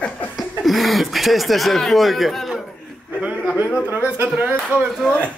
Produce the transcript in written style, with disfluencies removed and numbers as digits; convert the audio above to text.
Este es el pulque. A ver, otra vez, ¿cómo estuvo?